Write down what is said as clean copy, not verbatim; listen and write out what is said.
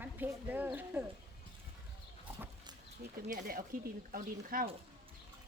มันเพะเด้อ นี่ก็เนี่ยได้เอาขี้ดินเอาดินเข้า